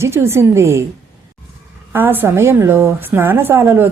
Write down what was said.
చూసింది. ఆ సమయంలో స్నానశాలలో.